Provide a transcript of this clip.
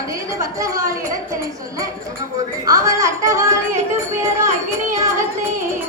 அப்படின்னு பத்திரகாளி இடத்திலே சொல்ல அவள் அட்டகாளி 8 பேரும் அக்னியாகத்தை.